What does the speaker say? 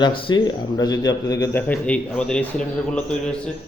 রাখছি। আমরা যদি আপনাদেরকে দেখাই, এই আমাদের এই সিলিন্ডারগুলো তৈরি হয়েছে।